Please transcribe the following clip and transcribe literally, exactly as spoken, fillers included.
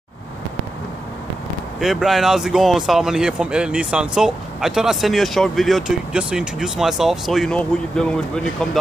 Hey Brian, how's it going? Solomon here from Elite Nissan. So I thought I'd send you a short video to just to introduce myself so you know who you're dealing with when you come down.